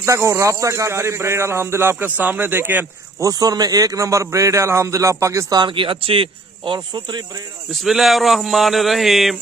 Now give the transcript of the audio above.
तक और राब्ता कर ब्रेड अल्हम्दुलिल्लाह आपके सामने देखें, हुस्न में एक नंबर ब्रेड है अल्हम्दुलिल्लाह, पाकिस्तान की अच्छी और सुथरी ब्रेड। बिस्मिल्लाहिर्रहमानिर्रहीम।